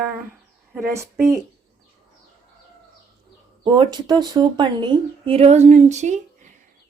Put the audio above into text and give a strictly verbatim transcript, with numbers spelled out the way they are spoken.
Recipe ఓట్స్తో soup అండి. ఈరోజు నుంచి.